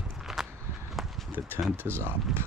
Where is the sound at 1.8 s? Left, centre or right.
Right.